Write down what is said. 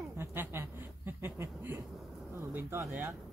Ừ, bình to thế á?